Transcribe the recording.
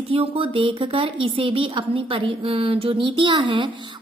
को देखकर इसे भी अपनी जो नीतियां हैं।